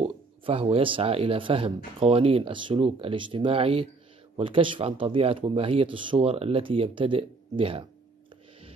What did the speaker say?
فهو يسعى إلى فهم قوانين السلوك الاجتماعي والكشف عن طبيعة وماهية الصور التي يبتدئ بها.